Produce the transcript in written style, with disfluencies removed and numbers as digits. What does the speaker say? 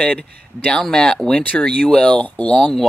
DownMat Winter UL Long